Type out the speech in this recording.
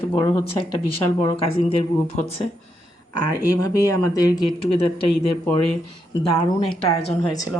বড় হচ্ছে, একটা বিশাল বড় কাজিনদের গ্রুপ হচ্ছে। আর এভাবেই আমাদের গেট টুগেদারটা ঈদের পরে দারুণ একটা আয়োজন হয়েছিল।